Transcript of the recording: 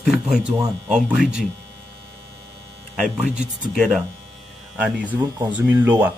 3.1 on bridging. I bridge it together and it's even consuming lower.